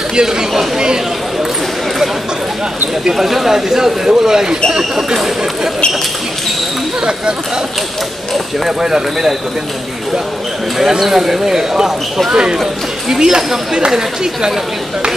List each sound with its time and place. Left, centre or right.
0.1 s speech: right
3.2 s speech: centre
8.6 s speech: centre
10.8 s speech: centre